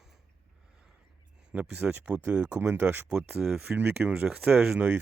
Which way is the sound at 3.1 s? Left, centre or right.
Centre.